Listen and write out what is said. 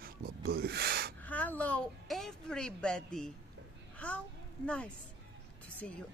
LaBouffe. Hello, everybody. How nice to see you.